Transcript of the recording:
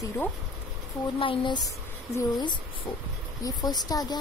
0, 4 minus 0 is 4। ये first आ गया।